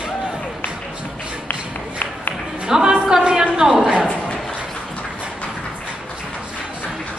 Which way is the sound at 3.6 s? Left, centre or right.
Right.